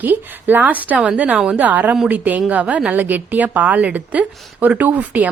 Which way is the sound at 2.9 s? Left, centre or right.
Right.